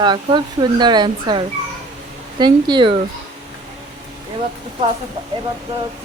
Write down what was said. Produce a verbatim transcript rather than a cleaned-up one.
খুব সুন্দর answer, thank you. এবার তো পাঁচ, এবার তো।